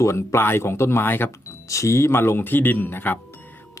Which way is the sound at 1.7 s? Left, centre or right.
Left.